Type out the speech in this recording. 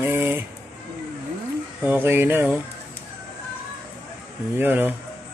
Eh, okay na, oh. Yun, oh.